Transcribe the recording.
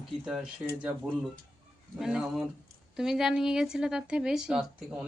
অঙ্কিতা সে যা বললো, মানে আমার তুমি যা নিয়ে গেছিলে তার থেকে বেশি, তার থেকে অনেক।